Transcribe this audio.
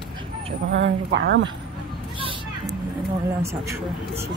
这边玩嘛，弄一辆小车。